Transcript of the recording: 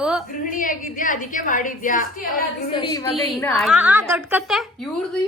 ಗೃಹಿಣಿ ಆಗಿದ್ಯಾ, ಅದಕ್ಕೆ ಮಾಡಿದ್ಯಾ. ಗೃಹಿಣಿ ಇವಾಗ ಇನ್ನ ದೊಡ್ಡ ಕತೆ. ಇವ್ರದ್ದು.